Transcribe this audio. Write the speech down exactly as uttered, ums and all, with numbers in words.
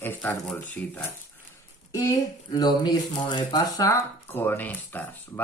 Estas bolsitas. Y lo mismo me pasa con estas, ¿vale?